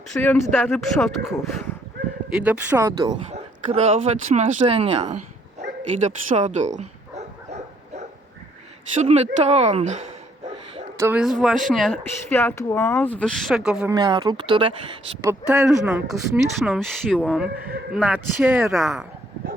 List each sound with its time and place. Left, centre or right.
0.1 s speech: centre
2.3 s speech: centre
3.2 s speech: right
6.0 s bow-wow: right
9.0 s speech: right
10.9 s speech: centre
13.9 s speech: centre